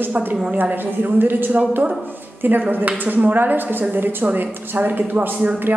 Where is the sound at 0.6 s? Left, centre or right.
Right.